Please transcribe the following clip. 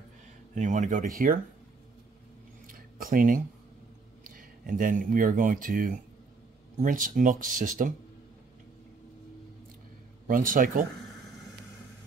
Then you want to go to here, cleaning, and then we are going to rinse milk system, run cycle.